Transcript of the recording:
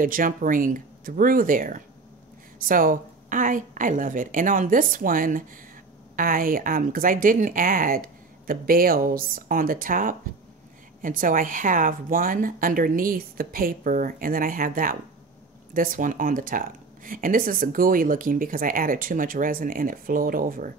The jump ring through there. So I love it. And on this one, because I didn't add the bails on the top, and so I have one underneath the paper, and then I have this one on the top. And this is gooey looking because I added too much resin and it flowed over.